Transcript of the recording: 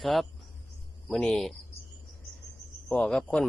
ครับ มื้อนี้ พ้อกับคน